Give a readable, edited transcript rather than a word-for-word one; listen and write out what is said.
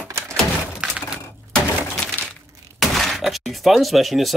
Actually fun smashing this